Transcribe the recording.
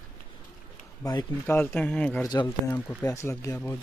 Bike निकालते हैं, घर चलते हैं, हमको प्यास लग गया बहुत।